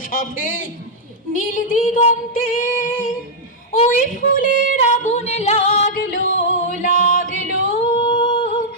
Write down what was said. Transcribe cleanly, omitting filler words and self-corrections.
সাথে। নীল দিগন্তে ওই ফুলের আগুন লাগলো লাগলো।